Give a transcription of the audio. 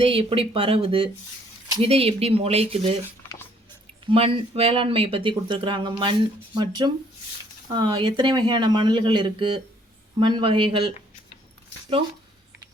விதை எப்படி பரவுது, விதை எப்படி முளைக்குது, மண் வேளாண்மையை பற்றி கொடுத்துருக்குறாங்க. மண் மற்றும் எத்தனை வகையான மணல்கள் இருக்குது, மண் வகைகள், அப்புறம்.